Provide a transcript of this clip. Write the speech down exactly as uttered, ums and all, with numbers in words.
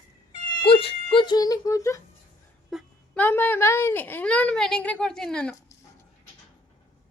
ಕೂಚು ಕೂಚು, ಇಲ್ಲಿ ಕೂಚು. ಬಾ ಬಾ ಬಾ ಇಲ್ಲಿ. ಇನ್ನೊಂದು ಪೆಡಿಗ್ರಿ ಕೊಡ್ತೀನಿ ನಾನು.